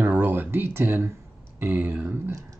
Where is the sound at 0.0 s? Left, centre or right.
Right.